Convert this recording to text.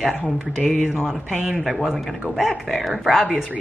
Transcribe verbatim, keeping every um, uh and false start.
At home for days and a lot of pain, but I wasn't gonna go back there for obvious reasons.